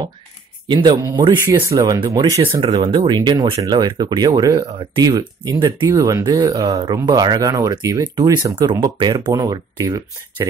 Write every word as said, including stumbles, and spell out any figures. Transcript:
இந்த மொரிஷியஸில் வந்து மொரிஷியஸ்ன்றது வந்து ஒரு இந்தியன் ஓஷனில் இருக்கக்கூடிய ஒரு தீவு. இந்த தீவு வந்து ரொம்ப அழகான ஒரு தீவு, டூரிசம்க்கு ரொம்ப பேர் போன ஒரு தீவு. சரி.